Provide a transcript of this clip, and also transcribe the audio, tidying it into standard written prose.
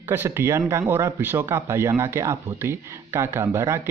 Kesedihan kang ora bisa kabayangake abote kagambarake.